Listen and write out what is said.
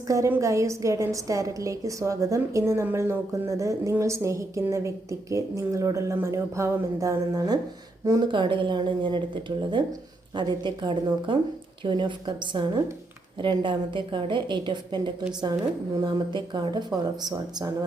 നമസ്കാരം, ഗായൂസ് ഗൈഡൻസ് ടാരറ്റിലേക്ക് സ്വാഗതം. ഇന്ന് നമ്മൾ നോക്കുന്നത് നിങ്ങൾ സ്നേഹിക്കുന്ന വ്യക്തിക്ക് നിങ്ങളോടുള്ള മനോഭാവം എന്താണെന്നാണ്. മൂന്ന് കാർഡുകളാണ് ഞാൻ എടുത്തിട്ടുള്ളത്. ആദ്യത്തെ കാർഡ് നോക്കാം, queen of cups ആണ്. രണ്ടാമത്തെ card eight of pentacles ആണ്. മൂന്നാമത്തെ card four of swords ആണ്.